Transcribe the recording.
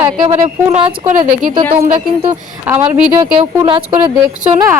একেবারে full watch করে দেখি। তো তোমরা কিন্তু আমার ভিডিও কেউ ফুল ওয়াচ করে দেখছো না।